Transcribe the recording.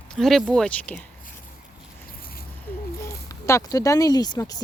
Грибочки. Так, туди не лізь, Максим.